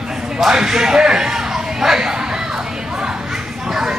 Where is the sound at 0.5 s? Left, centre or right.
Centre.